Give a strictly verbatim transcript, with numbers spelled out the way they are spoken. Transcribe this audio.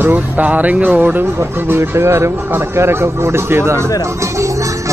ഒരു ടാറിങ് റോഡും കുറച്ച് വീട്ടുകാരും കടക്കാരൊക്കെ കൂടി ചെയ്തതാണ്.